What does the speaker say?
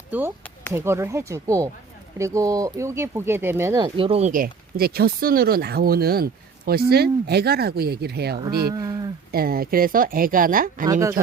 또 제거를 해주고, 그리고 여기 보게 되면은 요런 게 이제 곁순으로 나오는 것을 애가라고 얘기를 해요. 우리 그래서 애가나 아니면 아가가.